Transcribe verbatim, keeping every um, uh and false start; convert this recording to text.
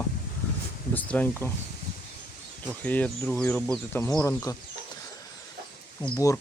Бистренько. Трохи є другої роботи, там горанка, уборка.